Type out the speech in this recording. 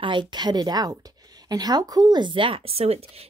I cut it out. And how cool is that? So it